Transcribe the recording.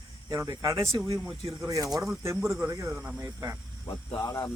என்னுடைய கடைசி உயிர் மூச்சு இருக்கிற, என் உடம்புல தெம்பு இருக்கிற வரைக்கும் இதை நான் மேய்ப்பேன். 10 ஆடாக.